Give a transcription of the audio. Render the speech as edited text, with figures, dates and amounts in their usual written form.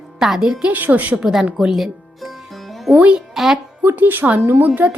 তাদেরকে শস্য প্রদান করলেন। ওই 1 কোটি স্বর্ণমুদ্রা।